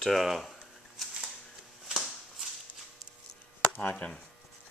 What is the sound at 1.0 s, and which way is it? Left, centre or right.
Shuffling cards, centre.